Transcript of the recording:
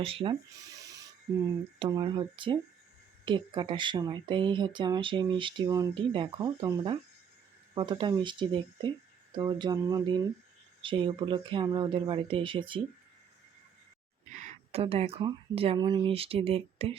আসলাম তোমার হচ্ছে কেক কাটার সময়। তো এই হচ্ছে আমার সেই মিষ্টি বোনটি, দেখো তোমরা কতটা মিষ্টি দেখতে। তো জন্মদিন সেই উপলক্ষে আমরা ওদের বাড়িতে এসেছি। তো দেখো যেমন মিষ্টি দেখতে।